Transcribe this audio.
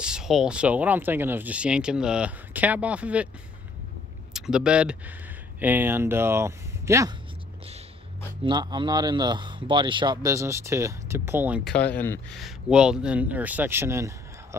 Hole. So what I'm thinking of just yanking the cab off of it, the bed, and yeah, I'm not in the body shop business to pull and cut and weld and or section and.